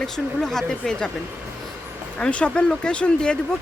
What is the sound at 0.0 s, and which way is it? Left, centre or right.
Speech, centre.